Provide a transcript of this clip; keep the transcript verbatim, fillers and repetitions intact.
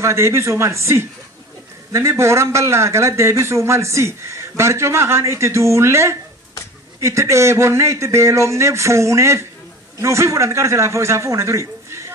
Deebisuu mal si. Namni Booran bal'aa gala deebisuu mal si. Barcuma kan itti duullee, itti dheebonnee, itti beelomnee fuuneef nuufi fudhan qarsi lafa isaa fuune durii.